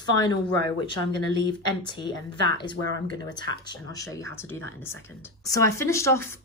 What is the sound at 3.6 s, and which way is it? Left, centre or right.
A woman's voice, centre.